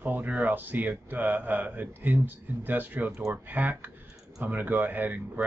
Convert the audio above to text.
Folder. I'll see an industrial door pack. I'm going to go ahead and grab.